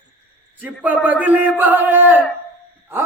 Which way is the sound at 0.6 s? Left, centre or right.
Right.